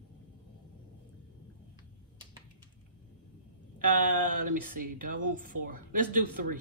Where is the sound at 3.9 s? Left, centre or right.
Right.